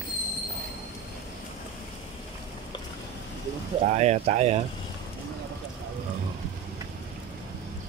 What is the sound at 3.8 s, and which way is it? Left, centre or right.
Speech, right.